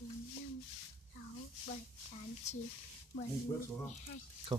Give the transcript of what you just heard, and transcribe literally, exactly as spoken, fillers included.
Bốn, năm, sáu, bảy, tám, chín, mười, mười một, mười hai. Không.